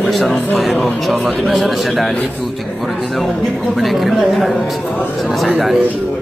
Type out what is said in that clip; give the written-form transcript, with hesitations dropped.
كل سنة وانت طيبة، وإن شاء الله تبقى سنة سعيدة عليك وتكبري كده وربنا يكرمك وتحققي نفسك فيه. سنة سعيدة عليك.